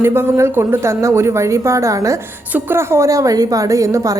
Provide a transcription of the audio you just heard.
അനുഭവങ്ങൾ കൊണ്ടു തന്ന ഒരു വഴിപാടാണ് ശുക്രഹോര വഴിപാട് എന്ന് പറയുന്നത്.